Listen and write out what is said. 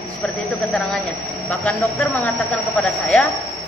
Seperti itu keterangannya. Bahkan dokter mengatakan kepada saya,